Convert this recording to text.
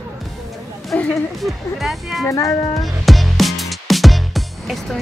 Gracias. De nada. Estoy